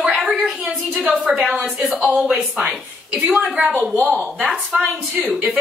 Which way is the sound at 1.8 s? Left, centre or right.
Right.